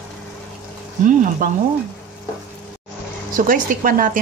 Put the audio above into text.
Ang bango. So guys, tikman natin.